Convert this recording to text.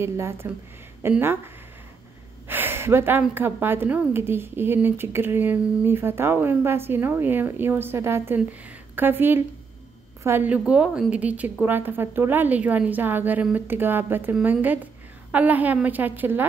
የላትም እና በጣም ከባድ ነው። እንግዲህ ይህንን ችግር የሚፈታው ኤምባሲ ነው። የወሰዳትን ከፊል ፈልጎ እንግዲህ ችግሯ ተፈቶላ ልጇን ይዛ ሀገር የምትገባበትን መንገድ አላህ ያመቻችላት።